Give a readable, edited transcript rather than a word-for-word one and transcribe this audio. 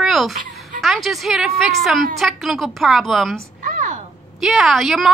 Roof. I'm just here to fix some technical problems. Oh. Yeah, your mom.